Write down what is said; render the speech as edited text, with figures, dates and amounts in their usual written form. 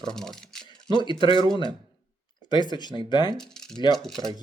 Прогнози. Ну і три руни. Тисячний день для України.